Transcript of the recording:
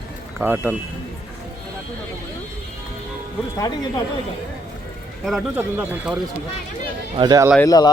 Cotton. ఇప్పుడు starting ఏంటో అటు అటు నుంచి అటు ఉందా? మనం కవర్ చేసుకుందాం. అంటే అలా వెళ్ళి అలా.